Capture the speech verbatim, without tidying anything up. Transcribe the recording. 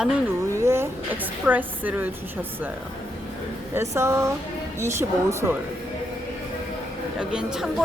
많은 우유에 express를 주셨어요. 그래서 이십오 솔. 여긴 창고.